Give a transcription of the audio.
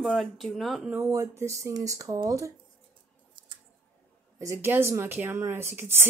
But I do not know what this thing is called. It's a Gesma camera, as you can see.